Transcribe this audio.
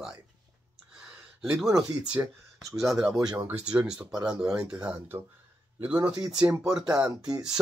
Live. Le due notizie, scusate la voce ma in questi giorni sto parlando veramente tanto, le due notizie importanti.